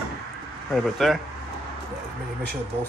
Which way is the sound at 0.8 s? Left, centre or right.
Centre.